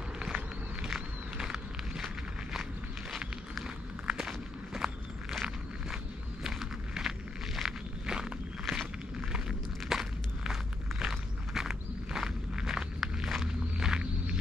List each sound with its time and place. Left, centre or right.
0.8 s a sound: centre
4.1 s walk: centre
4.7 s walk: centre